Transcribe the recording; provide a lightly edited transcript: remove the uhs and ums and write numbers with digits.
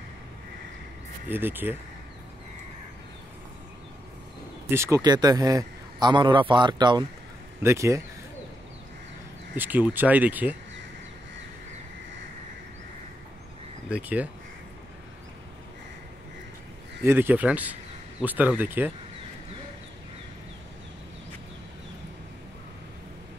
ये देखिए, इसको कहते हैं अमानोरा पार्क टाउन। देखिए इसकी ऊंचाई देखिए, देखिए ये देखिए फ्रेंड्स, उस तरफ देखिए।